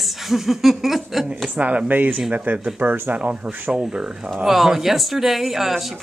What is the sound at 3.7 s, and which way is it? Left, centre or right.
Speech, centre.